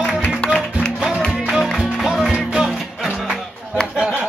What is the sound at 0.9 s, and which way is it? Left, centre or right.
Music, centre.